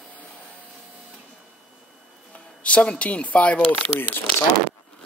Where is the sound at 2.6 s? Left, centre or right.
Left.